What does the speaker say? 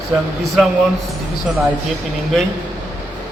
Chwng Bisramganj division IPFT ni wngwi.